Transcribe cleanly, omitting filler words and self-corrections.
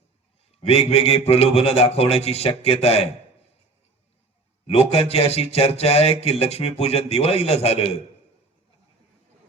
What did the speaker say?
वेगवेगळी प्रलोभनं दाखवण्याची शक्यता आहे. लोकांची अशी चर्चा आहे की लक्ष्मीपूजन दिवाळीला झालं.